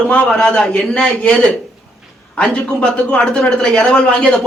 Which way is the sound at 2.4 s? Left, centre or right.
Centre.